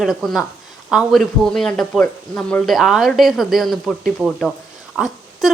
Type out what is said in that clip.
കിടക്കുന്ന ആ ഒരു ഭൂമി കണ്ടപ്പോൾ നമ്മളുടെ ആരുടെ ഹൃദയം ഒന്ന് പൊട്ടിപ്പോട്ടോ. അത്ര.